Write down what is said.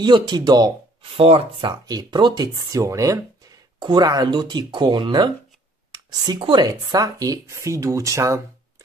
Io ti do forza e protezione curandoti con sicurezza e fiducia.